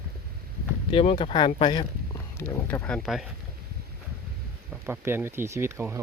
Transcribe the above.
เดี๋ยวมันก็ผ่านไปครับ เดี๋ยวมันก็ผ่านไป ปรับเปลี่ยนวิถีชีวิตของเฮา